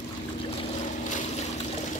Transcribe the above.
(no speech)